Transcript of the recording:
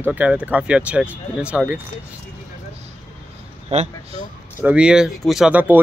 तो कह रहे थे काफ़ी अच्छा एक्सपीरियंस आगे है। और अभी ये पूछ रहा था।